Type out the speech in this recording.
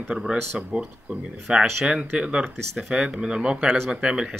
Enterprise Support Community. فعشان تقدر تستفاد من الموقع لازم تعمل.